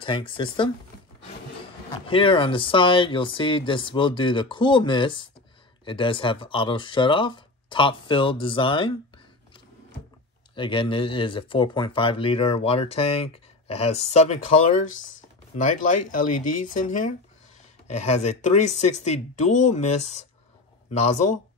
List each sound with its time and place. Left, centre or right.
0.0 s speech: centre
1.9 s speech: centre
10.5 s speech: centre